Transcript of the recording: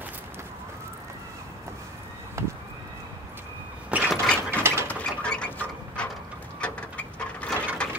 (no speech)